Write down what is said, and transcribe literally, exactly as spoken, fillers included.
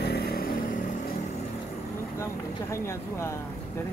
Mun za mu ɗauki hanya zuwa garin.